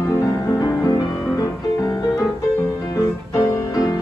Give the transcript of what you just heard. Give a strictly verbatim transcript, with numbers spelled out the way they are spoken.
(no speech)